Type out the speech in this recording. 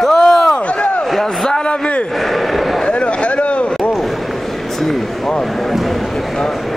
يا زلمة. حلو حلو. سي.